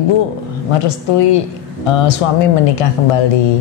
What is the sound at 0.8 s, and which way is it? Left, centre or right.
A woman's voice, left.